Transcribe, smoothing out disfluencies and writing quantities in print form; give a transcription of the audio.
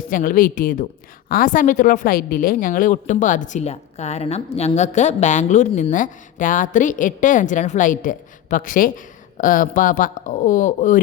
ഞങ്ങൾ വെയിറ്റ് ചെയ്തു. ആ സമയത്തുള്ള ഫ്ലൈറ്റ് ഡിലേ ഞങ്ങളെ ഒട്ടും ബാധിച്ചില്ല. കാരണം ഞങ്ങൾക്ക് ബാംഗ്ലൂരിൽ നിന്ന് രാത്രി 8:05-നാണ് ഫ്ലൈറ്റ്. പക്ഷേ.